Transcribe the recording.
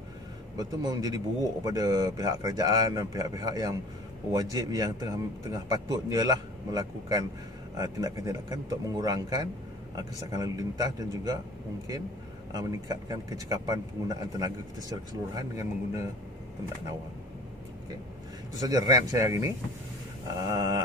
Betul menjadi buruk kepada pihak kerajaan dan pihak-pihak yang wajib yang tengah tengah patutnya lah melakukan tindakan-tindakan untuk mengurangkan kesesakan lalu lintas dan juga mungkin meningkatkan kecekapan penggunaan tenaga kita secara keseluruhan dengan mengguna kenderaan awam. Okay. Itu saja rant saya hari ini.